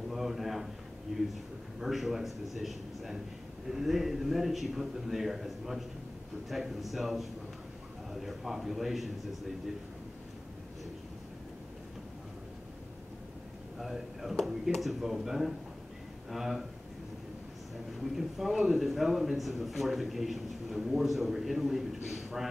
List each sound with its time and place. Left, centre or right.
0.1 s a sound: centre
1.1 s a man's voice: centre
13.7 s a man's voice: centre
18.0 s a man's voice: centre